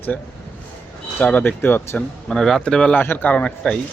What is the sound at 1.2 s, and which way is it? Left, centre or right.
Speech, left.